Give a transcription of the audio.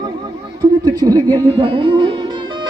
তুমি তো চলে গেলে দয়াময়।